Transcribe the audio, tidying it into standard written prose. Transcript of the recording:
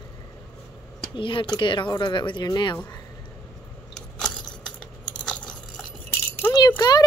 You have to get a hold of it with your nail. Oh, you got